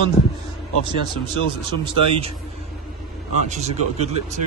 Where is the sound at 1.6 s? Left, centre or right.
Centre.